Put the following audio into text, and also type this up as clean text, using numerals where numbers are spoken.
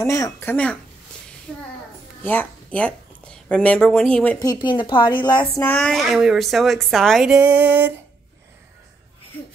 Come out, come out. Yep, yep. Remember when he went pee-pee in the potty last night and we were so excited?